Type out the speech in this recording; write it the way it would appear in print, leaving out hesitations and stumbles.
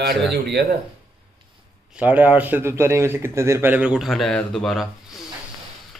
8 बजे उठ गया था। 8:30 से तो नहीं, वैसे कितने देर पहले मेरे को उठाने आया था दोबारा।